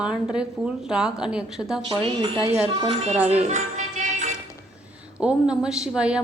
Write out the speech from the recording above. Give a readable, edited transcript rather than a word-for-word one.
पांढरे फूल, राख आणि अक्षदा, फळे, मिठाई अर्पण करावे. ओम नमः शिवाय. या.